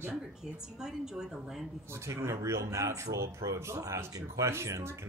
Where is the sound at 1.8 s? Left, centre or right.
Right.